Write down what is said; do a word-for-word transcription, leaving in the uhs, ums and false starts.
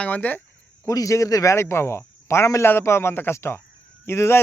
நாங்கள் வந்து கூடிய சீக்கிரத்தில் வேலைக்கு போவோம். பணம் இல்லாதப்போ வந்த கஷ்டம் இதுதான்.